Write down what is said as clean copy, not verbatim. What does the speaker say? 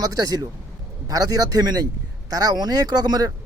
চাইছিল। ভারতীয়রা থেমে নেই, তারা অনেক রকমের।